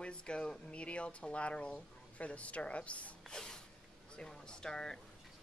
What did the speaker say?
Always go medial to lateral for the stirrups. So you want to start.